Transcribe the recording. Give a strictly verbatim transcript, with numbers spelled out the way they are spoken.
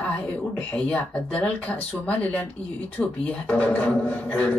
Ah ee u dhexeeya dalalka Somaliland iyo Etoobiya. Wadankan xiriirka.